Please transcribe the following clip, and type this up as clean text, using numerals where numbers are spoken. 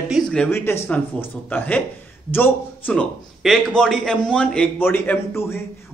That is gravitational force होता है। जो सुनो, एक बॉडी m1 एक बॉडी m2 है।